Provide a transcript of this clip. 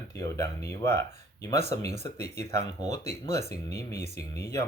เทียวดังนี้ว่า Imasmiṃ sati idaṃ hoti. เมื่อสิ่งนี้มี สิ่งนี้ย่อม